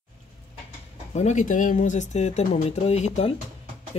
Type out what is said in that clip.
Bueno, aquí tenemos este termómetro digital.